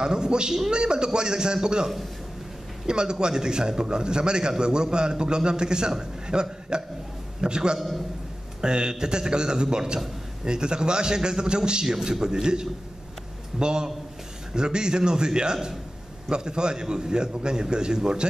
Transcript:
Głosi no niemal dokładnie takie same poglądy. Niemal dokładnie takie same poglądy. To jest Ameryka, to Europa, ale poglądy mam takie same. Jak na przykład też ta Gazeta Wyborcza. To zachowała się Gazeta Wyborcza uczciwie, muszę powiedzieć, bo zrobili ze mną wywiad, chyba w TVN był wywiad, w ogóle nie w Gazecie Wyborczej.